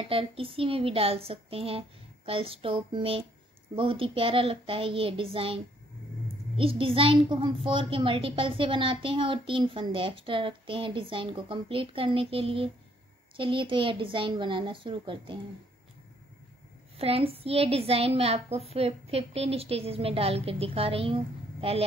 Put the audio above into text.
किसी में भी डाल सकते हैं, कर्ल्स टॉप में बहुत ही प्यारा लगता है ये डिज़ाइन। इस डिज़ाइन को हम 4 के मल्टीपल से बनाते हैं और 3 फंदे एक्स्ट्रा रखते हैं डिज़ाइन को कंप्लीट करने के लिए। चलिए तो यह डिज़ाइन बनाना शुरू करते हैं। फ्रेंड्स, ये डिज़ाइन मैं आपको 15 स्टिचेस में डाल कर दिखा रही हूँ। पहले।